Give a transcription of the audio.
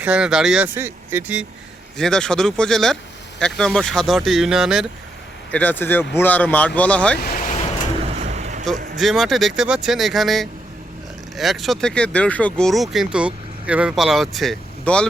এখানে দাঁড়িয়ে আছি, এটি ঝিনাইদহ সদর উপজেলার ১ নম্বর সাধুহাটি ইউনিয়নের, এটা হচ্ছে যে বুড়ার মাঠ বলা হয়। তো যে মাঠে দেখতে পাচ্ছেন এখানে ১০০ থেকে ১৫০ গরু কিন্তু এভাবে পালা হচ্ছে। দল।